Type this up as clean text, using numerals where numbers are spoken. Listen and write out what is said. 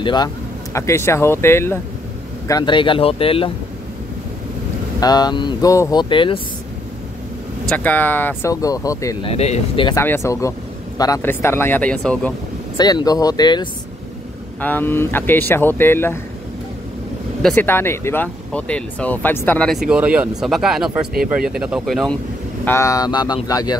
Di ba? Acacia Hotel, Grand Regal Hotel, Go Hotels, tsaka Sogo Hotel. Hindi kasama yung Sogo. Parang 3 star lang yata yung Sogo. So yan, Go Hotels, Acacia Hotel, Dusit Thani, di ba? Hotel. So 5 star na rin siguro yon. So baka ano, first ever yung tinutukoy nung mamang vlogger.